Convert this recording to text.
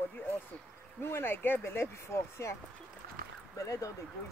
Body also. Me when I get belle before, see am, belle don dey go.